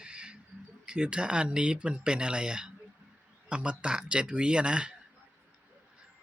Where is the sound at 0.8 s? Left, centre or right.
Centre.